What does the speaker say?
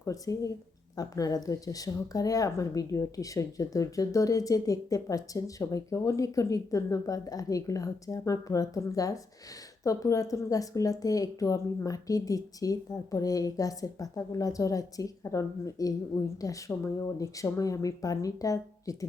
করছি। আপনারা ধৈর্য সহকারে আমার ভিডিওটি সহ্য ধৈর্য ধরে যে দেখতে পাচ্ছেন, সবাইকে অনেক অনেক ধন্যবাদ। আর এগুলো হচ্ছে আমার পুরাতন গাছ। তো পুরাতন গাছগুলাতে একটু আমি মাটি দিচ্ছি, তারপরে এই গাছের পাতাগুলা জড়াচ্ছি, কারণ এই উইন্টার সময়ে অনেক সময় আমি পানিটা রীতি।